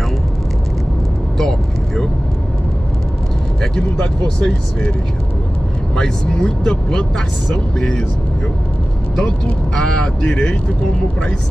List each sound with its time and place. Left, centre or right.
1.4 s vehicle: centre
3.7 s speech: centre
5.9 s speech: centre
9.8 s speech: centre